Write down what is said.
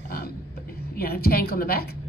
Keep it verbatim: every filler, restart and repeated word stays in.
um, you know, tank on the back.